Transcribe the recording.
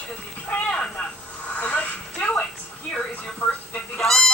As you can. So let's do it. Here is your first $50.